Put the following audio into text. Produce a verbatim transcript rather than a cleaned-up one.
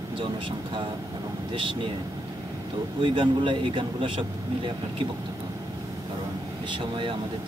জনসংখ্যা এবং দেশ নিয়ে, তো ওই গানগুলা এই গানগুলা সব মিলে আপনার কি বক্তব্য? কারণ এই সময়ে আমাদের।